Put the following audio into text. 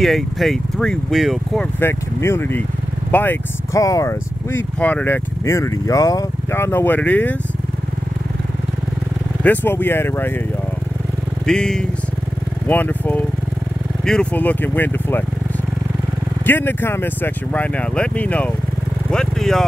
V8 paid three-wheel Corvette community, bikes, cars. We part of that community, y'all. Y'all know what it is. This is what we added right here, y'all. These wonderful, beautiful looking wind deflectors. Get in the comment section right now. Let me know, what do y'all